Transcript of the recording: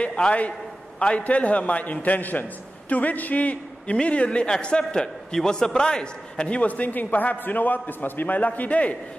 I tell her my intentions, to which she immediately accepted. He was surprised and he was thinking, perhaps, you know what, this must be my lucky day.